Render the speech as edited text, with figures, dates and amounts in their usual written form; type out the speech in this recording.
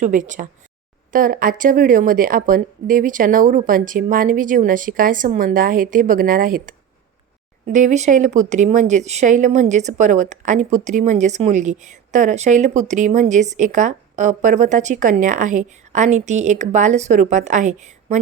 शुभेच्छा. तर आजच्या व्हिडिओमध्ये आपण देवीच्या 9 रूपांचे मानवी जीवनाशी काय संबंध आहे ते बघणार आहेत. देवी शैलपुत्री म्हणजेच शैल म्हणजेच पर्वत आणि पुत्री म्हणजेच मुलगी. तर शैलपुत्री म्हणजेच एका पर्वताची कन्या आहे आणि ती एक बाल स्वरूपात आहे.